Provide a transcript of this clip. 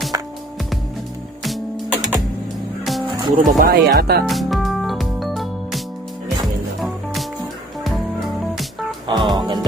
Puro babae yata. Ganda. Oh, ganda.